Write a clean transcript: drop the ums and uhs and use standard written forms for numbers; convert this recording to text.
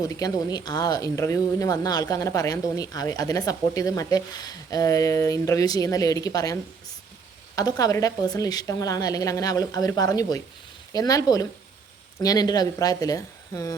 ചോദിക്കാൻ തോന്നി, ആ ഇന്റർവ്യൂവിന് വന്ന ആൾക്ക് അങ്ങനെ പറയാൻ തോന്നി, അതിനെ സപ്പോർട്ട് ചെയ്ത് മറ്റേ ഇന്റർവ്യൂ ചെയ്യുന്ന ലേഡിക്ക് പറയാൻ, അതൊക്കെ അവരുടെ പേഴ്സണൽ ഇഷ്ടങ്ങളാണ്, അല്ലെങ്കിൽ അങ്ങനെ അവർ പറഞ്ഞു പോയി. എന്നാൽ പോലും ഞാൻ എന്റെ ഒരു അഭിപ്രായത്തിൽ.